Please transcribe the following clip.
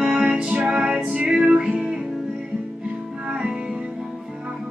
I try to heal it, I am.